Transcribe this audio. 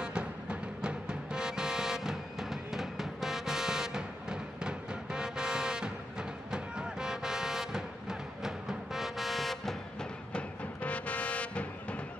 (no speech)